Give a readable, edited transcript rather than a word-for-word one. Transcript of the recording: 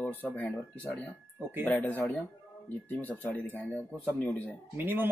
और सब हैंडवर्क की साड़ियाँ, ओके, ब्राइडल साड़ियाँ, जितनी भी सब साड़ी दिखाएंगे आपको, सब new design. Minimum.